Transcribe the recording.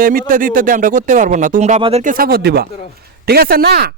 ইত্যাদি ইত্যাদি আমরা করতে পারবো না, তোমরা আমাদেরকে সাপোর্ট দিবা, ঠিক আছে না?